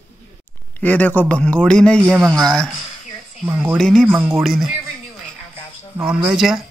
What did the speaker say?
ये देखो भंगोड़ी ने ये मंगाया है, भंगोड़ी नहीं मंगोड़ी ने, नॉनवेज है।